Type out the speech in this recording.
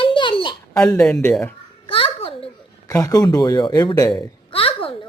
അല്ല, എന്റെയാ. കാക്ക കൊണ്ടുപോയോ? എവിടെ?